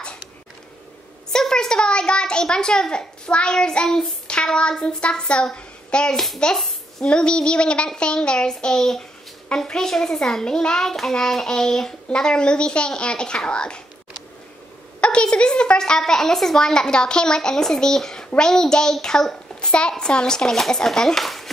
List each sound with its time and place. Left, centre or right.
1.3 s a child's voice: centre
6.1 s a child's voice: centre
6.4 s hands: centre
7.1 s a child's voice: centre
15.0 s a child's voice: centre